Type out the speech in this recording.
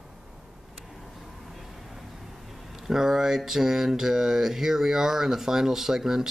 Alright, and here we are in the final segment.